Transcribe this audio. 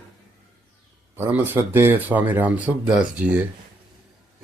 પરમ શ્રદ્ધેય સ્વામી રામસુખદાસજીએ.